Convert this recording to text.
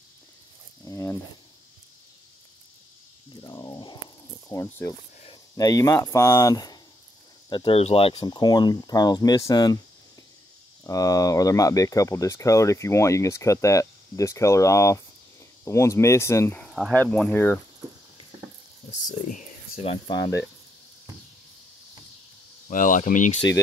And get all the corn silks. Now you might find that there's like some corn kernels missing, or there might be a couple discolored. If you want, you can just cut that discolored off. The ones missing, I had one here. Let's see if I can find it. Well, like, I mean, you can see